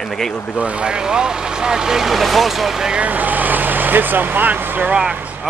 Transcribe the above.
And the gate will be going right. Well, I started digging with the post hole digger. Hit some monster rocks.